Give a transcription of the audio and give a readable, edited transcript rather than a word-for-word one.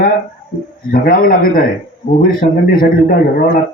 झगडावं लागत आहे. ओबीसी संघटनेसाठी सुद्धा झगडावं लागतं.